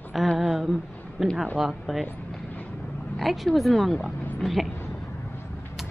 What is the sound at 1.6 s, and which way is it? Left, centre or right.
Speech, centre.